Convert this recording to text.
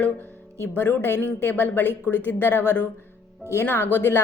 ಇಬ್ಬರೂ dining table ಬಳಿ ಕುಳಿತಿದ್ದರವರು. ಏನೂ ಆಗೋದಿಲ್ಲ.